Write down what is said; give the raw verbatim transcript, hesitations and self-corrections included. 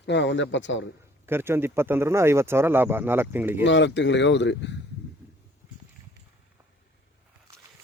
ಹಾಂ, ಒಂದು ಎಪ್ಪತ್ತು ಸಾವಿರ ರೀ. ಖರ್ಚು ಒಂದು ಇಪ್ಪತ್ತಂದ್ರೂ ಐವತ್ತು ಸಾವಿರ ಲಾಭ ನಾಲ್ಕು ತಿಂಗಳಿಗೆ. ನಾಲ್ಕು ತಿಂಗಳಿಗೆ, ಹೌದು ರೀ.